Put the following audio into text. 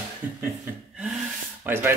Mas vai.